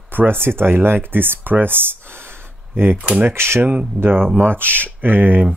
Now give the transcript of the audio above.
Press it. I like this press connection. They're much